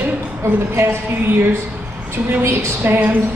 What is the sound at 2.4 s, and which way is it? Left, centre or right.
Speech, right.